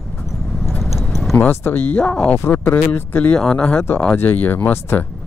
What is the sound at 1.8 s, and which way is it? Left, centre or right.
Speech, centre.